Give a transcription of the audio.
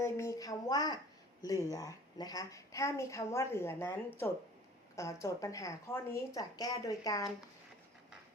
มีคำว่าเหลือนะคะ ถ้ามีคำว่าเหลือนั้นโจทย์ปัญหาข้อนี้จะแก้โดยการ